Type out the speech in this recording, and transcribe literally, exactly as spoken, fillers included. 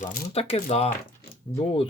Ну таки да. Будуть.